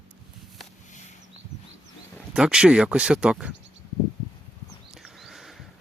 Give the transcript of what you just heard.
Так що якось отак.